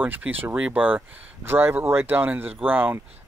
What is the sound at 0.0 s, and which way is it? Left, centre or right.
Speech, right.